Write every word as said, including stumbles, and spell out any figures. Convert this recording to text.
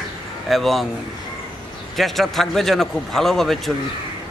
এবং চেষ্টা থাকবে যেন খুব ভালোভাবে ছবি।